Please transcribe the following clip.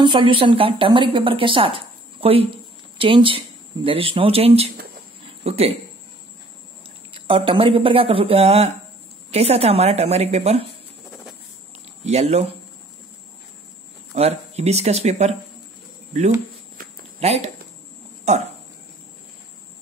Solution का turmeric paper के साथ कोई change? There is no change. Okay, और टर्मरिक पेपर का कैसा था हमारा turmeric paper? Yellow, और hibiscus paper blue, right. और